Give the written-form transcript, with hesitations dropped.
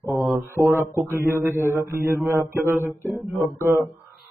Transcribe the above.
और 4 आपको क्लियर दिखेगा। क्लियर में आप क्या कर सकते हैं, जो आपका